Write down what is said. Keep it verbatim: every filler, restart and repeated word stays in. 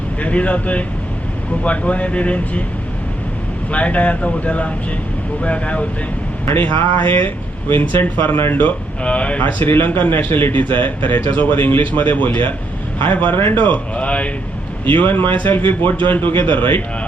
घरी जातोय, खूप आठवण येते त्यांची. फ्लाईट आहे आता उद्याला आमची, बघूया काय होतंय. आणि हा आहे विन्सेंट फर्नांडो. हा श्रीलंकन नॅशनॅलिटीचा आहे, तर ह्याच्यासोबत इंग्लिशमध्ये बोलूया. Hi Fernando. Hi. You and myself, we both join together, right?